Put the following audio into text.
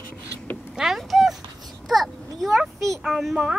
I just put your feet on mine.